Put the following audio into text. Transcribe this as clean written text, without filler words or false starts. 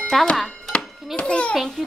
Bella, can you say thank you